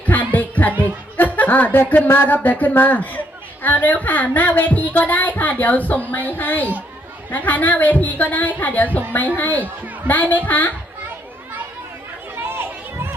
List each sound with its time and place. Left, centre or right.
0.0 s music: left
1.7 s a woman's voice: left
12.4 s children playing: right